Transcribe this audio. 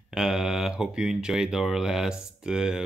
Hope you enjoyed our last